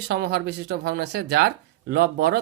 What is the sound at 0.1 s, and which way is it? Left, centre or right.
Speech, right.